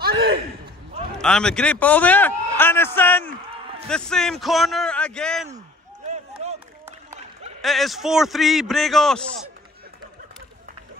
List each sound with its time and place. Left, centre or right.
0.0 s a sound: right
1.2 s a man's voice: centre
6.0 s run: centre
7.6 s a man's voice: centre